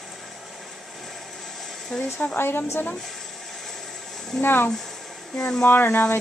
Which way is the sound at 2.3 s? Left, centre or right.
Left.